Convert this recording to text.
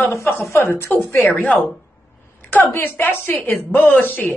Motherfucker for the tooth fairy hoe. Cause bitch, that shit is bullshit.